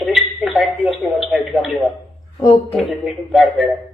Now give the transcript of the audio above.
30થી 60 દિવસની વચમાં એક્ઝામ લેવાની. બહાર પડ્યા.